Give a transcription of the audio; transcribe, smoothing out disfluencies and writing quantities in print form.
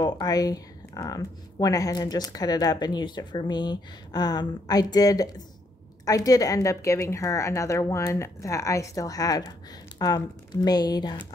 I went ahead and just cut it up and used it for me. I did end up giving her another one that I still had made.